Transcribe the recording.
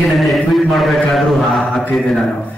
Tweet ಮಾಡ್ಬೇಕಾದ್ರೂ ಹಾಕಿದ್ದೆ ನಾನು.